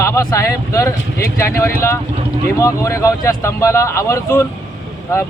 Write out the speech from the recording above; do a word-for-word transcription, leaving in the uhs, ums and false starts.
बाबासाहेब दर एक जानेवारीला भीमा कोरेगावच्या स्तंभाला आवर्जून अ,